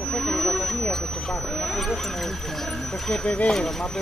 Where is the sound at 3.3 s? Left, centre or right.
Left.